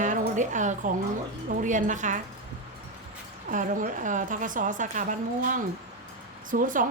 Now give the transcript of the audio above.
โรงเรียนของโรงเรียนนะคะ โรงธกสสาขาบ้านม่วง 02